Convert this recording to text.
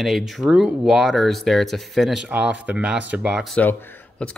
And a Drew Waters there to finish off the master box. So let's